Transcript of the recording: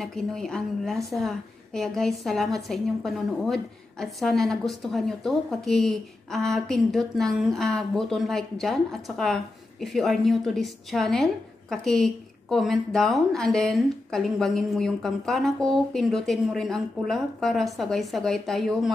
Pinoy ang lasa. Kaya guys, salamat sa inyong panonood at sana nagustuhan nyo to. Paki-pindot ng button like dyan at saka if you are new to this channel, paki-comment down and then kalingbangin mo yung kampana ko, pindutin mo rin ang pula para sagay-sagay tayo.